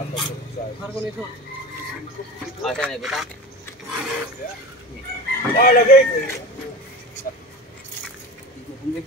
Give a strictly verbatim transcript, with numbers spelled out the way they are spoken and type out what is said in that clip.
Asa na buta? Ah, lagi.